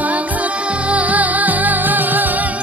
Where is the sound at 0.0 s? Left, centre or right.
Right.